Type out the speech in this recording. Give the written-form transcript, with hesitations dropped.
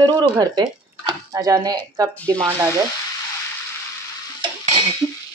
ज़रूर हो घर पे, ना जाने कब डिमांड आ जाए।